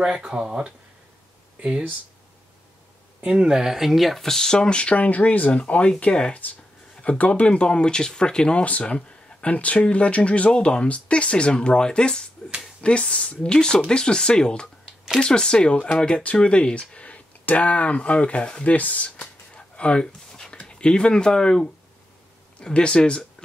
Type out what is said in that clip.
Rare card is in there, and yet for some strange reason I get a Goblin Bomb, which is freaking awesome, and two legendary Zoldoms. This isn't right. This you saw, this was sealed. This was sealed, and I get two of these. Damn. Okay, this, even though this is